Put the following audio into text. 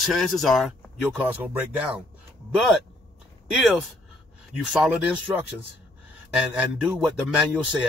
Chances are your car's going to break down. But if you follow the instructions and do what the manual says,